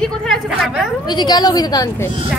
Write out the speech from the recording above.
কোথায় আছে? ওই যে গেল অভিজিৎ আনতে।